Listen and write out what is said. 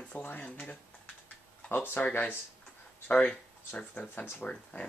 Full iron, nigga. Oh, sorry guys. Sorry. Sorry for the offensive word. I